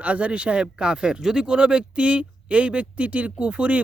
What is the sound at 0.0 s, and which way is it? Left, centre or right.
Speech, right.